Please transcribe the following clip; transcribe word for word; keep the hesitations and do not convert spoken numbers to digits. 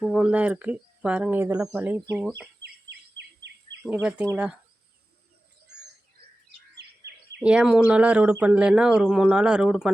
பூவும் தான் இருக்குது. பாருங்கள், இதெல்லாம் பழைய பூ. இங்கே பார்த்தீங்களா? ஏன் மூணு நாளாக அறுவடை பண்ணலைன்னா, ஒரு மூணு நாள் அறுவடை பண்ண.